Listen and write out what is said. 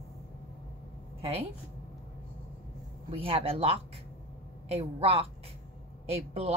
Okay. We have a lock, a rock, a block.